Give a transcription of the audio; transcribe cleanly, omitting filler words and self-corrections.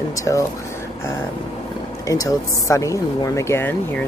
until it's sunny and warm again here.